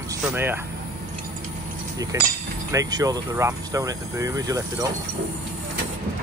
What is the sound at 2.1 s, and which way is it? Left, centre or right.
Speech, centre.